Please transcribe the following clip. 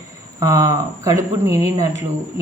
కడుపు నిండినట్లు.